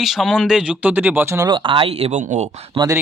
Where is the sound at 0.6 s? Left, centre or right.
Right.